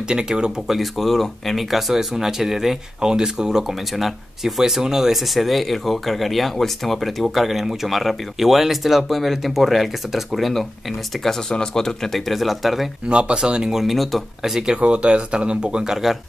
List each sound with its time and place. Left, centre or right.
0.1 s speech: right
0.7 s speech: centre
1.7 s speech: centre
3.0 s speech: centre
3.9 s speech: centre
5.3 s speech: centre
11.2 s speech: centre
12.3 s speech: centre
13.1 s speech: right
13.8 s speech: centre
14.4 s speech: centre
14.8 s speech: right; by 16.2 s centre